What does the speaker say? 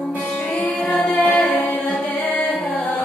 Shri Radhe Radhe.